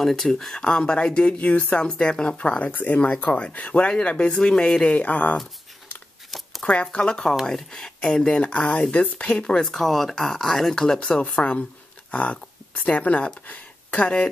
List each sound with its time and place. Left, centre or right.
0.0 s speech: centre
0.6 s speech: centre
1.9 s speech: centre
4.9 s speech: left
6.6 s speech: centre
11.1 s speech: left
13.5 s a sound: left